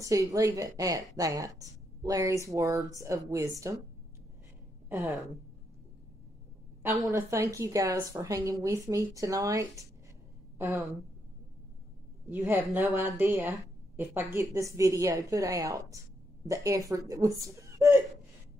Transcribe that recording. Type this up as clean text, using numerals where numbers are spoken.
To leave it at that, Larry's words of wisdom. I want to thank you guys for hanging with me tonight. You have no idea if I get this video put out, the effort that was put.